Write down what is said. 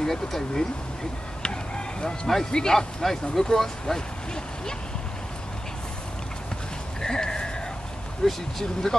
You got the tight. Ready? Ready? Yeah, nice. Yeah, nice. Now go across. Right. She didn't pick up.